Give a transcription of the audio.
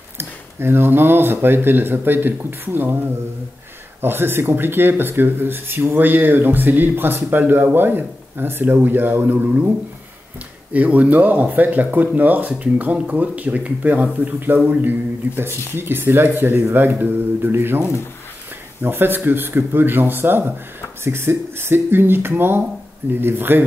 Et non, non, non, ça n'a pas été le coup de foudre, hein. Alors c'est compliqué parce que si vous voyez, donc c'est l'île principale de Hawaï, hein, c'est là où il y a Honolulu. Et au nord, en fait, la côte nord, c'est une grande côte qui récupère un peu toute la houle du Pacifique, et c'est là qu'il y a les vagues de légende. Mais en fait, ce que peu de gens savent, c'est que c'est uniquement les vraies